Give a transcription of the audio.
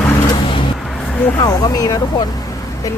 งูเห่าก็มีนะทุกคน เป็น